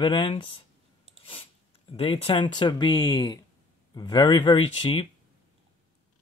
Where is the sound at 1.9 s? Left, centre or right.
Left.